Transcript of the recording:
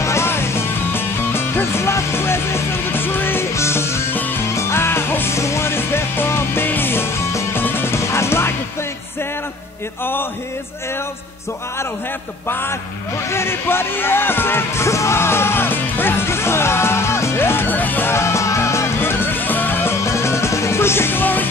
There's lots of presents under the tree. I hope someone is there for me. I'd like to thank Santa and all his elves so I don't have to buy for anybody else. It's Christmas! It's Christmas! It's Christmas! Fruitcake.